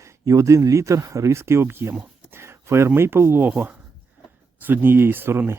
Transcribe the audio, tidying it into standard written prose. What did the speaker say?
І 1 літр риски об'єму. Fire Maple лого з однієї сторони.